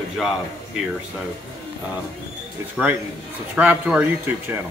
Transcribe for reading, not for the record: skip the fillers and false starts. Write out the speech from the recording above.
Job here. So it's great. And subscribe to our YouTube channel.